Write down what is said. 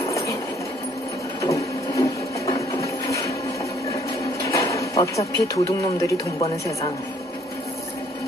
어차피 도둑놈들이 돈 버는 세상.